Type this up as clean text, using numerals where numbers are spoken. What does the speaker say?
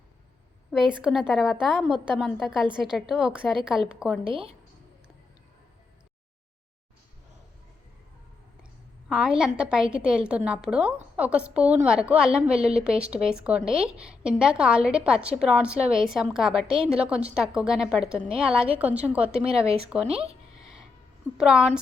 వేసుకున్న తర్వాత మొత్తం అంతా కలిసేటట్టు ఒకసారి కలుపుకోండి. ఆయిల్ అంతా పైకి తేలుతున్నప్పుడు ఒక స్పూన్ వరకు అల్లం వెల్లుల్లి పేస్ట్ వేసుకోండి. ఇందాక ఆల్రెడీ పచ్చి ప్రాన్స్లో వేసాం కాబట్టి ఇందులో కొంచెం తక్కువగానే పడుతుంది. అలాగే కొంచెం కొత్తిమీర వేసుకొని ప్రాన్స్.